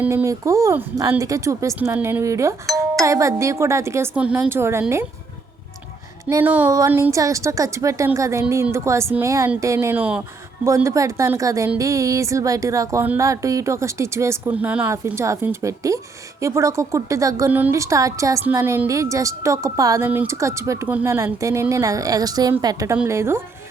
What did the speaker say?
మీకు, అందుకే చూపిస్తున్నాను నేను వీడియో. పై బద్దీ కూడా అతికేసుకుంటున్నాను చూడండి. నేను 1 ఇంచ్ ఎక్స్ట్రా ఖర్చు పెట్టాను కదండి, ఇందుకోసమే. అంటే నేను బొందు పెడతాను కదండి, ఈసులు బయటికి రాకుండా అటు ఇటు ఒక స్టిచ్ వేసుకుంటున్నాను, half inch half inch పెట్టి. ఇప్పుడు ఒక కుట్టు దగ్గర నుండి స్టార్ట్ చేస్తున్నానండి. జస్ట్ ఒక పాదం ఇంచు ఖర్చు పెట్టుకుంటున్నాను అంతే. నేను ఎక్స్ట్రా ఏం పెట్టడం లేదు.